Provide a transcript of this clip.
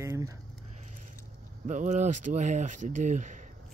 But what else do I have to do?